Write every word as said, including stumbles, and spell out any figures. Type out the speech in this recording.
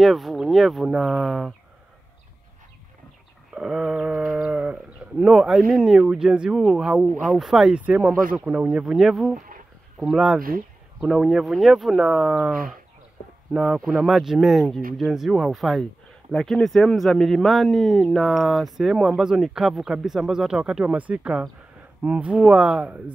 Unyevu unyevu na uh, no I mean ujenzi huu hau, haufai sehemu ambazo kuna unyevunyevu, kumradhi, kuna unyevunyevu na na kuna maji mengi, ujenzi huu haufai. Lakini sehemu za milimani na sehemu ambazo ni kavu kabisa, ambazo hata wakati wa masika mvua.